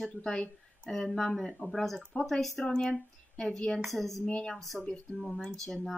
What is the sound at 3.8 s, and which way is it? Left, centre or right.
Speech, centre.